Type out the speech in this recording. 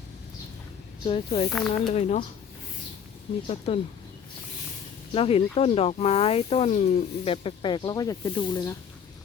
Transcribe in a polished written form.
สวยๆทั้งนั้นเลยเนาะ นี่ก็ต้น เราเห็นต้นดอกไม้ต้นแบบแปลกๆเราก็อยากจะดูเลยนะ